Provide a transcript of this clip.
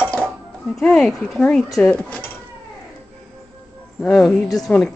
Okay, if you can reach it. Oh, you just want to